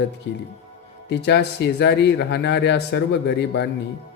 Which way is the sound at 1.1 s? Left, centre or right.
Left.